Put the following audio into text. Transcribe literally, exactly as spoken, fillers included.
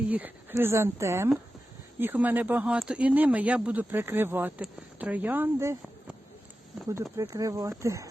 Їх хризантем, їх у мене багато, і ними я буду прикривати. Троянди буду прикривати.